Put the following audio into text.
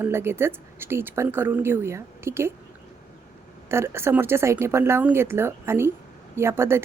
लगेचच स्टिच पण करून घेऊया. ठीक आहे, तर समोरच्या साईडने पण लावून घेतलं आणि या पद्धतीने.